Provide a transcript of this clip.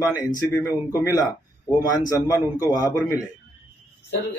NCP में उनको मिला, वो मान सम्मान उनको वहां पर मिले। सर।